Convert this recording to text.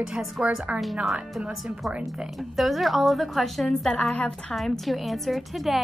Your test scores are not the most important thing. Those are all of the questions that I have time to answer today.